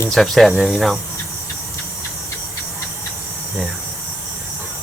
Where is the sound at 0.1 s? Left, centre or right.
Centre.